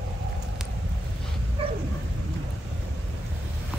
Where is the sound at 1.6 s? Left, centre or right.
Right.